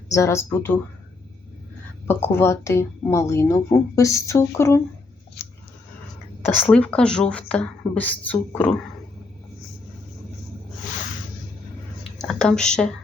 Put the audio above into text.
Зараз буду пакувати малинову без цукру та сливка жовта без цукру. А там ще